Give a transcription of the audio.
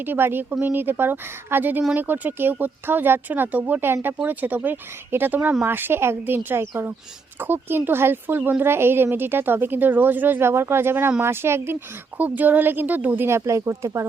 বাড়িয়ে কমিয়ে নিতে পারো। আর যদি মনে করছো কেউ কোথাও যাচ্ছ না তবুও ট্যানটা পড়েছে, তবে এটা তোমরা মাসে একদিন ট্রাই করো। খুব কিন্তু হেল্পফুল বন্ধুরা এই রেমেডিটা। তবে কিন্তু রোজ রোজ ব্যবহার করা যাবে না, মাসে একদিন, খুব জোর হলে কিন্তু দুদিন অ্যাপ্লাই করতে পারো।